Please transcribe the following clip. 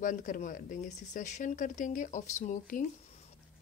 बंद करवा देंगे, सिसेशन कर देंगे ऑफ स्मोकिंग।